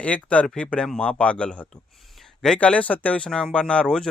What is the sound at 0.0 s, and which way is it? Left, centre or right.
Speech, left.